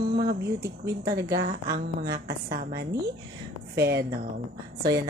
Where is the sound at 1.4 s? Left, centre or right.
Right.